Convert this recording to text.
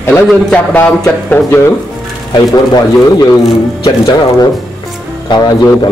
ឥឡូវយើងចាប់ផ្ដើមចិតពោតយើងហើយពោតរបស់យើងយើងចិតអញ្ចឹងបងប្អូនកាលយើង។